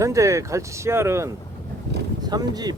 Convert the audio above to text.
현재 갈치 씨알은 삼지.